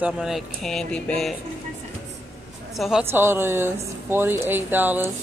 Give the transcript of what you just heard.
Some of that candy back. So her total is $48.